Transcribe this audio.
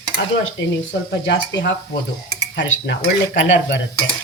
ಅದು ಅಷ್ಟೇ, ನೀವು ಸ್ವಲ್ಪ ಜಾಸ್ತಿ ಹಾಕ್ಬೋದು ಅರಿಶಿನ, ಒಳ್ಳೆ ಕಲರ್ ಬರುತ್ತೆ.